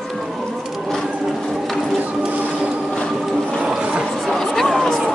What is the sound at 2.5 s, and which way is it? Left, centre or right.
Printer, right.